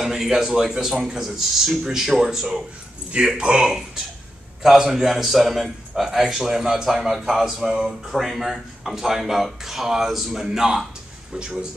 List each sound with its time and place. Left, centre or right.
0.0 s a man's voice: centre